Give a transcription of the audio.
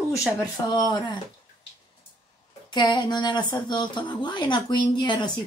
Luce, per favore, che non era stata tolta la guaina, quindi era